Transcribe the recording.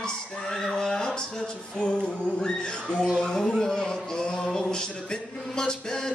Understand why I'm such a fool. Whoa, whoa, whoa. Should have been much better.